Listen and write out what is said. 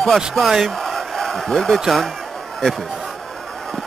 חיפה 2, הפועל בית שאן 0.